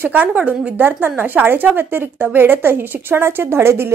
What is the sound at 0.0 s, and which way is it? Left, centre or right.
A woman's voice, right.